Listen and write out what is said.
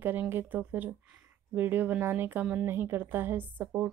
करेंगे तो फिर वीडियो बनाने का मन नहीं करता है। सपोर्ट।